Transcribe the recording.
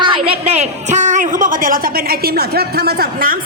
มัยเด็ก ใช่คือปกติเราจะเป็นไอติมหลอดที่แบบทำมาจากน้ำ